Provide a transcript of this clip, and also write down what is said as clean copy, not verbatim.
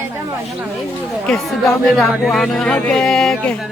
ကဲဆုတောင်းမေတ္တာပို့အောင်နော်ဟုတ်ကဲ့ကဲ။